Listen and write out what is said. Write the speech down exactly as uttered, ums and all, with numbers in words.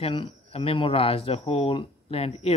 Can memorize the whole land.